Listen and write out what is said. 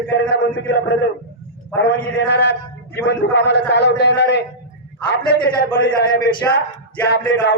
शेतकऱ्यांना बंदुकीला परवानगी देणार आहात, ती बंदूक आम्हाला चालवता येणार आहे. आपल्या त्याच्यात बळी जाण्यापेक्षा जे आपले गाव.